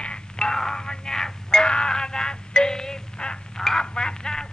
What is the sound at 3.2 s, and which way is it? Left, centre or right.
Quack, left.